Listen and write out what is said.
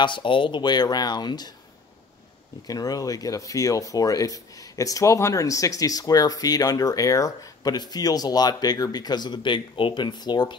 All the way around. You can really get a feel for it. It's 1,260 square feet under air, but it feels a lot bigger because of the big open floor plan.